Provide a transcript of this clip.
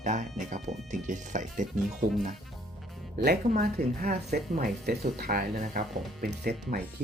ได้นะครับผมถึงจะใส่เซตนี้คุ้มนะ และก็มาถึง 5 เซตใหม่เซตสุดท้ายแล้วนะครับผมเป็นเซตใหม่ที่